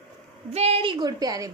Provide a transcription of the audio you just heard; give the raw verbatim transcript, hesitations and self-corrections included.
Very good प्यारे।